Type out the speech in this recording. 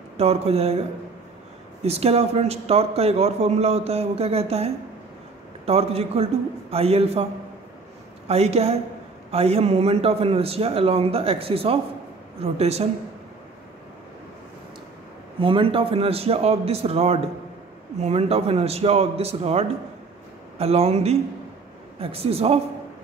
Torque हो जाएगा। इसके अलावा फ्रेंड्स टॉर्क का एक और फॉर्मूला होता है, वो क्या कहता है, torque is equal to I alpha. I क्या है, आई है moment of inertia along the axis of rotation. Moment of inertia of this rod, moment of inertia of this rod along the axis of